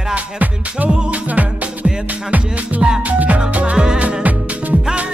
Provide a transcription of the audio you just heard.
I have been chosen to wear the conscious laugh, and I'm fine.